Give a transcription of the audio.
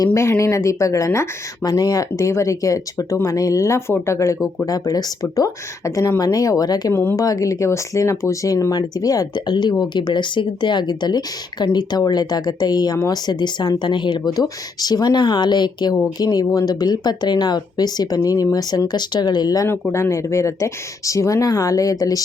ನಿಂಬೆಹಣ್ಣಿನ ದೀಪಗಳನ್ನು ಮನೆಯ ದೇವರಿಗೆ ಹಚ್ಬಿಟ್ಟು ಮನೆಯೆಲ್ಲ ಫೋಟೋಗಳಿಗೂ ಕೂಡ ಬೆಳಗಿಸ್ಬಿಟ್ಟು ಅದನ್ನು ಮನೆಯ ಹೊರಗೆ ಮುಂಬಾಗಿಲಿಗೆ ಹೊಸ್ಲಿನ ಪೂಜೆಯನ್ನು ಮಾಡ್ತೀವಿ. ಅದು ಅಲ್ಲಿ ಹೋಗಿ ಬೆಳಗಿಸಿದ್ದೇ ಆಗಿದ್ದಲ್ಲಿ ಖಂಡಿತ ಒಳ್ಳೆಯದಾಗುತ್ತೆ ಈ ಅಮಾವಾಸ್ಯೆ ದಿವಸ ಅಂತಲೇ ಹೇಳ್ಬೋದು. ಶಿವನ ಆಲಯಕ್ಕೆ ಹೋಗಿ ನೀವು ಒಂದು ಬಿಲ್ಪತ್ರೆನ ಅರ್ಪಿಸಿ ಬನ್ನಿ, ನಿಮ್ಮ ಸಂಕಷ್ಟಗಳೆಲ್ಲನೂ ಕೂಡ ನೆರವೇರುತ್ತೆ. ಶಿವನ ಆಲಯದಲ್ಲಿ.